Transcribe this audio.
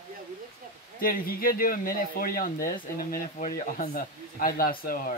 Dude, if you could do a minute 40 on this and a minute 40 on the, I'd laugh so hard.